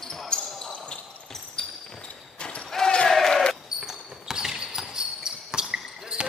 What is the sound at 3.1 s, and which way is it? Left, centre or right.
Basketball bounce, centre.